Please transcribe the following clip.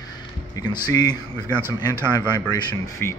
You can see we've got some anti-vibration feet.